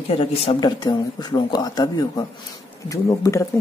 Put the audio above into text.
कह रहा कि सब डरते होंगे, कुछ लोगों को आता भी होगा। जो लोग भी डरते हैं।